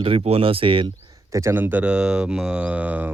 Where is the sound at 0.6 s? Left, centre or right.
Right.